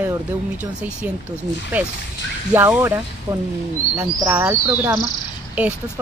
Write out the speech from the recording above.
Alrededor de 1.600.000 pesos. Y ahora, con la entrada al programa, estas